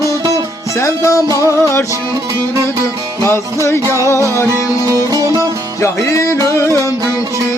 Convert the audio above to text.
Sevda marşım bürüdü, nazlı yarın uğruna cahil ömrüm.